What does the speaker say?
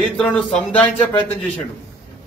రైతులను సముదాయించే ప్రయత్నం చేసిండు.